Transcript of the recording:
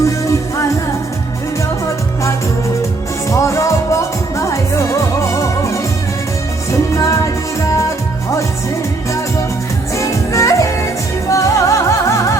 구름 하나 그렇다고 서러워 마요. 손마디가 거칠다고 찡그리지 마.